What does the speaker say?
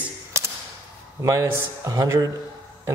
Minus 100.